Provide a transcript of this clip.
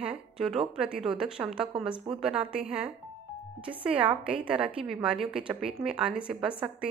हैं जो रोग प्रतिरोधक क्षमता को मजबूत बनाते हैं, जिससे आप कई तरह की बीमारियों के चपेट में आने से बच सकते।